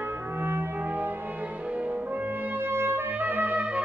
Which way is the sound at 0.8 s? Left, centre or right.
Right.